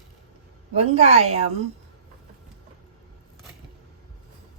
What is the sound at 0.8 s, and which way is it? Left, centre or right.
Speech, centre.